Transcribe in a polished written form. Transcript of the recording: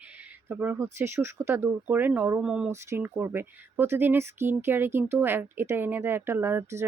তারপর হচ্ছে শুষ্কতা দূর করে নরম ও মসৃণ করবে। প্রতিদিনের স্কিন কেয়ারে কিন্তু এটা এনে দেয় একটা লাক্সারি।